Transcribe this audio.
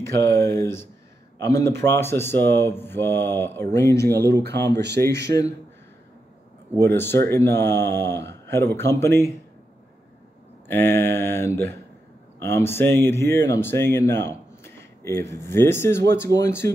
Because I'm in the process of arranging a little conversation with a certain head of a company, and I'm saying it here and I'm saying it now. If this is what's going to